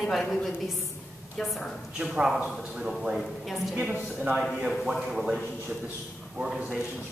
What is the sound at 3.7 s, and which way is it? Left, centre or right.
Speech, right.